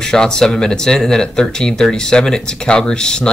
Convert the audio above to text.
Shot 7 minutes in, and then at 13:37, it's a Calgary snipe.